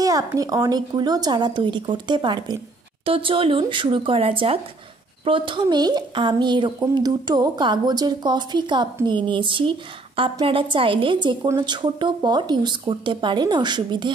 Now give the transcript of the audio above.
আপনি অনেকগুলো চারা তৈরি করতে পারবেন। তো চলুন শুরু করা যাক। প্রথমেই আমি এরকম দুটো কাগজের কফি কাপ নিয়ে নিয়েছি। আপনারা চাইলে যে কোনো ছোট পট ইউজ করতে পারেন, অসুবিধে।